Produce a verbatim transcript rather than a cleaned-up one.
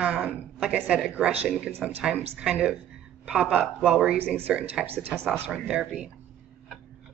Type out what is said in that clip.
Um, like I said, aggression can sometimes kind of pop up while we're using certain types of testosterone therapy.